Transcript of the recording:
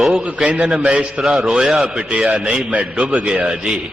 لوک کہندے نیں میں اس طرح رویا پٹیا نہیں، میں ڈب گیا جی۔